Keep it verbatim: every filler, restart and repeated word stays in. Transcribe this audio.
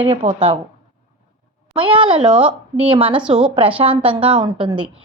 ఆశ్చర్యపోతావు. సమయాలలో నీ మనసు ప్రశాంతంగా ఉంటుంది.